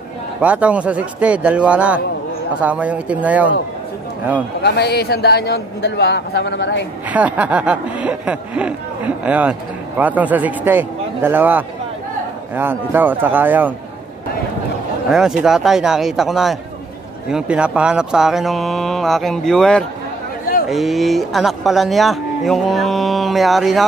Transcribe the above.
Patong sa 60, dalawa na. Kasama yung itim na yon. Ayun. Pagka may 100 yun, dalawa, kasama na maray. Ayun. Patong sa 60, dalawa. Ayan, ito at saka yun. Ayun, si tatay, nakita ko na. Yung pinapahanap sa akin ng aking viewer. Ay anak pala niya, yung may-ari na.